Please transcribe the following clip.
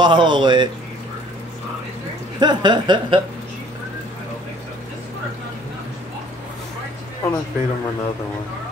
Swallow it. I'm gonna feed him another one.